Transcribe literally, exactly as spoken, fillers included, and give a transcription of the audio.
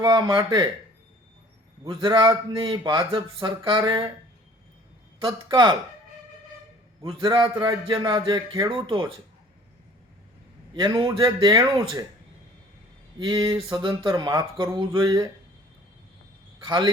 માટે ગુજરાતની ભાજપ સરકારે તત્કાલ ગુજરાત રાજ્યના જે ખેડૂતો છે એનું જે દેણું છે એ સદંતર માફ કરવું જોઈએ. ખાલી.